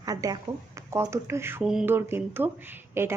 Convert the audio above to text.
আর দেখো কতটা সুন্দর কিন্তু এটা।